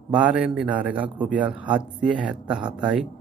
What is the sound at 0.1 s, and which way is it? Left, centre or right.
Speech, centre.